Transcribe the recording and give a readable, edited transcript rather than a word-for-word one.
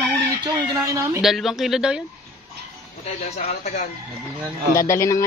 Huli ni Chong, yung kinain namin. 2 kilo daw yan. Patay dahil sa Calatagan. Dadali na nga.